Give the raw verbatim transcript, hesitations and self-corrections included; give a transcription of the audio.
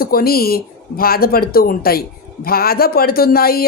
కొని బాధపడుతూ ఉంటాయి. బాధపడుతున్నాయి.